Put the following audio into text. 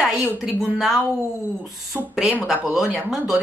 Aí o Tribunal Supremo da Polônia mandou